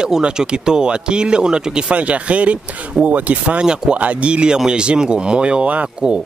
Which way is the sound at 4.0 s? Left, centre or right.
Right.